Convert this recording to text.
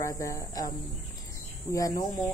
Brother. We are no more.